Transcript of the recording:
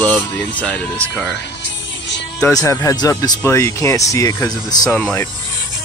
Love the inside of this car. Does have heads-up display. You can't see it because of the sunlight.